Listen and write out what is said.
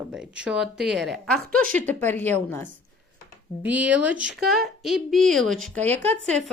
Чотири. А хто ще тепер є у нас? Білочка і білочка. Яка цифра?